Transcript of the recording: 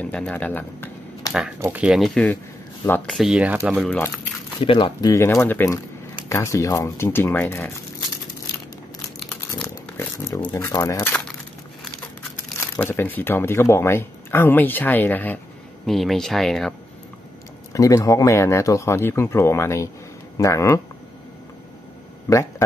ด้านหน้าด้านหลัง อ่ะโอเคอันนี้คือหลอด C นะครับ เรามาดูหลอดที่เป็นหลอด D กันนะว่าจะเป็นการ์ดสีทองจริงๆไหมนะฮะ เปิดดูกันก่อนนะครับ ว่าจะเป็นสีทองที่เขาบอกไหมอ้าวไม่ใช่นะฮะนี่ไม่ใช่นะครับ อันนี้เป็นฮอคแมนนะตัวละครที่เพิ่งโผล่มาในหนัง Black